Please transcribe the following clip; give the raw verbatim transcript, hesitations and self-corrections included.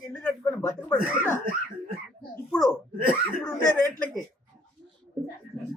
ఇల్లు కట్టుకొని బతకబడుతుందా ఇప్పుడు ఇప్పుడు ఉండే రేట్లకి?